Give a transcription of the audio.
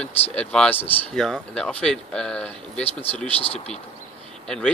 Advisors. Yeah. And they offer investment solutions to people. And